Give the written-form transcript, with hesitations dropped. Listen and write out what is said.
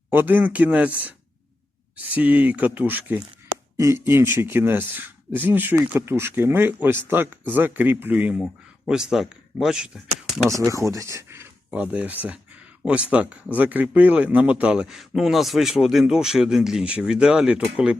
Один кінець з цієї катушки і інший кінець з іншої катушки ми ось так закріплюємо. Ось так, бачите, у нас виходить, падає все. Ось так закріпили, намотали. Ну, у нас вийшло один довший, один длінший. В ідеалі, то коли